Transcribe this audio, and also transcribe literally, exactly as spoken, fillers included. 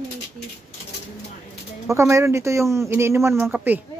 Baka mayroon dito yung iniinuman mo ng kape.